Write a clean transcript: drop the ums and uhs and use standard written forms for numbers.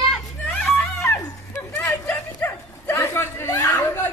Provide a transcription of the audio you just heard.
No! No, don't be.